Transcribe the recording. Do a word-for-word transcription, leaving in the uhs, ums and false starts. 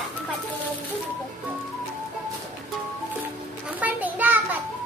Empat puluh ribu juga. Yang penting dapat.